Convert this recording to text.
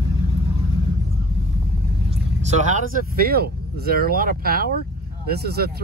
So how does it feel? Is there a lot of power? This is a